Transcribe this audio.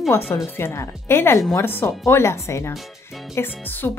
Vengo a solucionar el almuerzo o la cena. Es súper